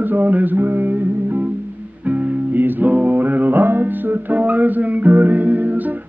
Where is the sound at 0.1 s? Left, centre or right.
Right.